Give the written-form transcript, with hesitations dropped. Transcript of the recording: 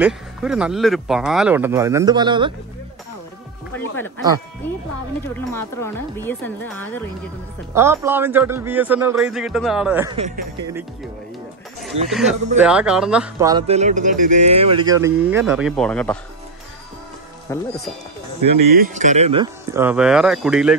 ഒരു നല്ലൊരു പാലം ഉണ്ടെന്ന് പറയുന്നത്. എന്ത് പാലം അത്? പള്ളിപ്പാലം. ഈ പ്ലാവിന്റെ ചുവട്ടിൽ മാത്രമാണ് BSNL ആകെ റേഞ്ച് കിട്ടുന്ന സ്ഥലം. ആ പ്ലാവിൻ ചോട്ടിൽ BSNL range കിട്ടുന്നതാണ്. എനിക്ക് വയ്യ. ആ കാണുന്ന പാലത്തിലോട്ട് ഇതേ വഴിക്കാണ് ഇങ്ങനെ ഇറങ്ങി പോണം കേട്ടോ. നല്ല രസമാണ്. ഇതുകൊണ്ട് ഈ കരയിന്ന് വേറെ കുടിയിലേക്ക്.